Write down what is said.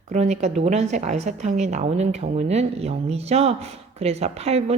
그러니까 노란색 알사탕이 나오는 경우는 0이죠. 그래서 8분.